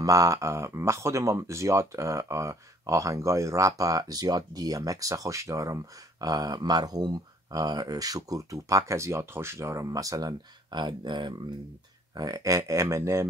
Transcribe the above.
ما خودم زیاد آهنگای رپ زیاد DMX خوش دارم، مرحوم شکور توپاک زیاد خوش دارم، مثلا Eminem.